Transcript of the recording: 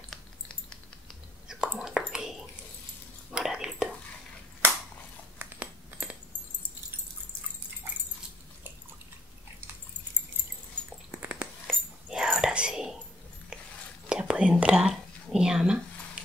Es como un rubí moradito. Y ahora sí, ya puede entrar mi ama.